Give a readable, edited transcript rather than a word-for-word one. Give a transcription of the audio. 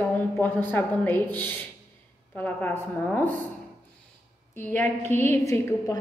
Um porta-sabonete para lavar as mãos. E aqui fica o